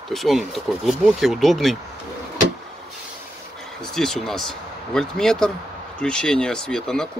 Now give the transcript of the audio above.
То есть он такой глубокий, удобный. Здесь у нас вольтметр, включение света на кухню.